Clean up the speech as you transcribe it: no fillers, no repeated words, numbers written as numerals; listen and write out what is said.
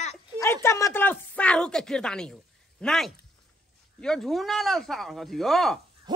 ऐसा मतलब सारू के किरदानी हो नहीं। यो झूना लाल साहब अथी हो।